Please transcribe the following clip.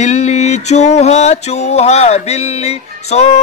बिल्ली चूहा चूहा बिल्ली सो।